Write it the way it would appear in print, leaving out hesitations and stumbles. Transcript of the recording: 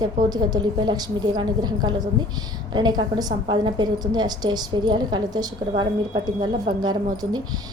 పూర్తిగా తొలగిపోయి లక్ష్మీదేవి అనుగ్రహం కలుగుతుంది. అలానే కాకుండా సంపాదన పెరుగుతుంది, అష్టైశ్వర్యాలు కలుగుతాయి. శుక్రవారం మీరు పట్టిందల్లా బంగారం అవుతుంది.